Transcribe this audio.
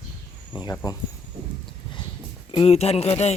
นี่ครับผม คือท่านก็ได้